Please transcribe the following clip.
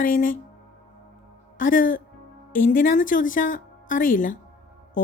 പറയുന്നേ? അത് എന്തിനാന്ന് ചോദിച്ചാ അറിയില്ല.